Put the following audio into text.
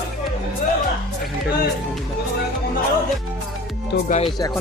এখানটায় মূর্তি। তো গাইস, এখন।